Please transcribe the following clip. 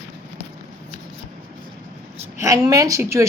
Hangman situation.